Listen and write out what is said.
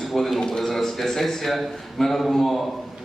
Хвилину, коли зараз йде сесія, ми робимо.